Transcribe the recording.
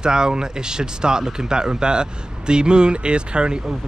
Down, it should start looking better and better. The moon is currently over